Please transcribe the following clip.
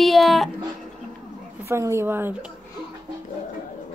Yeah. I finally arrived.